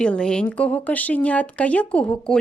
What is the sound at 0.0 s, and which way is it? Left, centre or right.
Speech, centre.